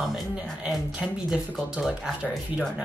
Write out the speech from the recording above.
Common and can be difficult to look after if you don't know.